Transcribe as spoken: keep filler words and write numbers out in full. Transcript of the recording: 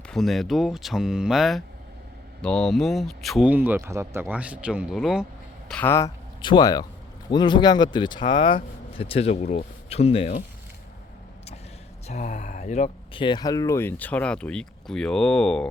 보내도 정말 너무 좋은 걸 받았다고 하실 정도로 다 좋아요. 오늘 소개한 것들이 다 대체적으로 좋네요. 자, 이렇게 할로윈 철화도 있고요.